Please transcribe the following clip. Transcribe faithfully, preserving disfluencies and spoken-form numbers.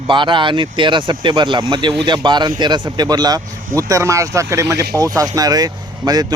बारा आणि तेरा सप्टेंबरला, म्हणजे उद्या बारा आणि तेरा सप्टेंबरला उत्तर महाराष्ट्राकडे म्हणजे पाऊस असणार आहे. म्हणजे.